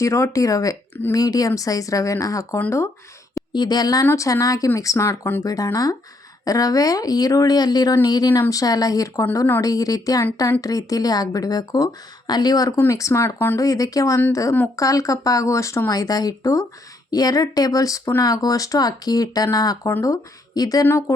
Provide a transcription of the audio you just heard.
ಚಿರೋಟಿ ರವೆ, medium size ರವೆನ ಹಾಕ್ಕೊಂಡು ಇದೆಲ್ಲನೂ ಚೆನ್ನಾಗಿ ಮಿಕ್ಸ್ ಮಾಡ್ಕೊಂಡು ಬಿಡೋಣ. ರವೆ ಈರುಳ್ಳಿಯಲ್ಲಿರೋ ನೀರಿನ ಅಂಶ ಎಲ್ಲ ಹೀರ್ಕೊಂಡು ನೋಡಿ, ಈ ರೀತಿ ಅಂಟಂಟು ರೀತಿಲಿ ಆಗಿಬಿಡಬೇಕು. ಅಲ್ಲಿವರೆಗೂ ಮಿಕ್ಸ್ ಮಾಡಿಕೊಂಡು ಇದಕ್ಕೆ ಒಂದು 3/4 ಕಪ್ ಆಗುವಷ್ಟು ಮೈದಾ ಹಿಟ್ಟು, 2 ಟೇಬಲ್ ಸ್ಪೂನ್ ಆಗುವಷ್ಟು ಅಕ್ಕಿ ಹಿಟ್ಟನ್ನು ಹಾಕ್ಕೊಂಡು ಇದನ್ನು ಕೂಡ.